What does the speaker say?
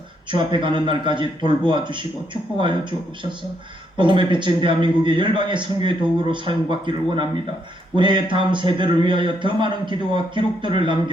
주 앞에 가는 날까지 돌보아 주시고 축복하여 주옵소서. 복음의 빛인 대한민국이 열방의 선교의 도구로 사용받기를 원합니다. 우리의 다음 세대를 위하여 더 많은 기도와 기록들을 남겨.